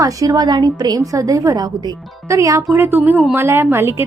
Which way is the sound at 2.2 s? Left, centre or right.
Right.